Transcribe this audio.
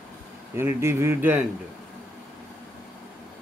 यानी डिविडेंड।